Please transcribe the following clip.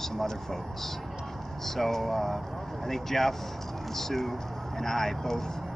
Some other folks. So I think Jeff and Sue and I both